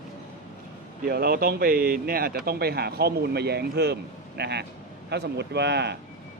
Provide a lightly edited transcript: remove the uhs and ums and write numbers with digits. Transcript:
เดี๋ยวเราต้องไปเนี่ยอาจจะต้องไปหาข้อมูลมาแย้งเพิ่มนะฮะ ถ้าสมมติว่า